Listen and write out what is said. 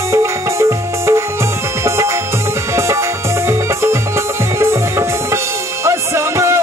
اساں۔